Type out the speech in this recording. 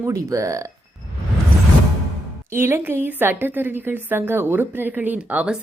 முடிவு. இலங்கை சட்டத்தரணிகள் சங்க உறுப்பினர்களின் அவசர